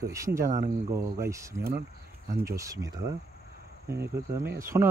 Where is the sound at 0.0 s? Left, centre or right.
Centre.